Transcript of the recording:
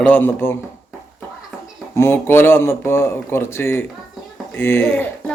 അവിടെ വന്നപ്പോൾ മൂക്കോല വന്നപ്പോൾ കുറച്ച് ഈ.